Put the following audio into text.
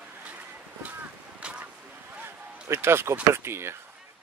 Uitați copertine.